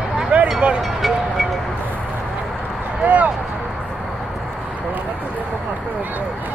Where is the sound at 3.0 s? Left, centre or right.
Right.